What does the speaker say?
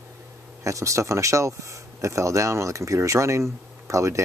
Had some stuff on a shelf. It fell down while the computer was running. Probably